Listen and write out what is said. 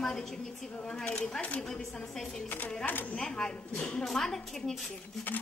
Громада Чернівців вимагає від вас з'явитися на сесію міської ради негайно. Громада Чернівців.